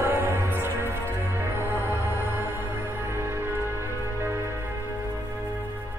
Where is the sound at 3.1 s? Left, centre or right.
Right.